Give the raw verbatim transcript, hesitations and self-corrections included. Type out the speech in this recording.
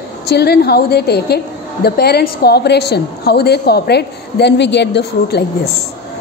Children, how they take it, the parents' cooperation, how they cooperate, then we get the fruit like this.